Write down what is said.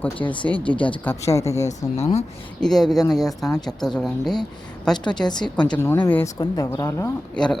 వచ్చేసి జిజాజ్ కబ్షా అయితే చేస్తున్నాను. ఇదే విధంగా చేస్తానో చెప్తా చూడండి. ఫస్ట్ వచ్చేసి కొంచెం నూనె వేసుకొని దబరాలో.